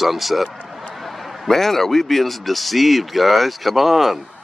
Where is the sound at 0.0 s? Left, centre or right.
Centre.